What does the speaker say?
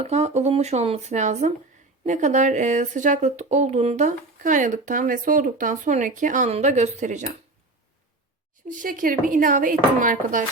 Mutlaka ılımış olması lazım. Ne kadar sıcaklık olduğunu da kaynadıktan ve soğuduktan sonraki anında göstereceğim. Şimdi şekeri bir ilave ettim arkadaşlar.